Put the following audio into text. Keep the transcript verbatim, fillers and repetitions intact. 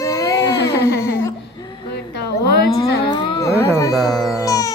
꿀떡 옳지, 잘하네. 아유, 잘한다.